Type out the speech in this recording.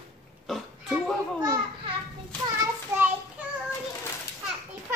Two of them. Happy birthday to you. Happy.